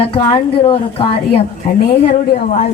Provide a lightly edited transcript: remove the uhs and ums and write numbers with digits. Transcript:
காண்கிற ஒரு காரியம் அநேகருடைய வாழ்க்கை.